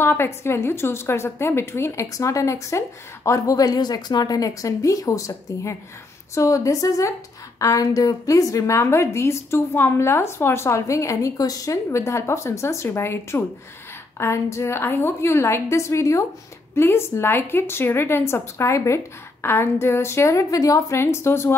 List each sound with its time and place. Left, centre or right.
0.0 s a woman's voice: left
2.1 s a woman's voice: left
16.7 s a woman's voice: left